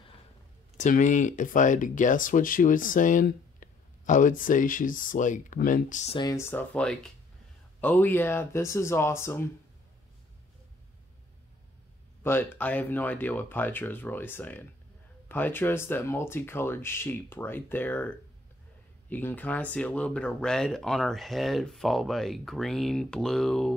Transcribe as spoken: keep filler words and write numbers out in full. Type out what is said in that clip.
To me, if I had to guess what she was saying, I would say she's like meant saying stuff like, oh yeah, this is awesome. But I have no idea what Pytra is really saying. Pytra's that multicolored sheep right there. You can kind of see a little bit of red on her head, followed by green, blue.